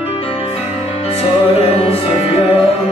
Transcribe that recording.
Soils of your.